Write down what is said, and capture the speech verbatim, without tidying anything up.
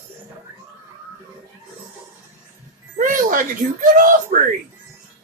Me like it too. Get off me!